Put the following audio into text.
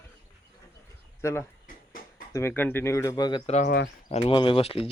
चला, तुम्ही continue video बघत राहा. आणि मम्मी बसली.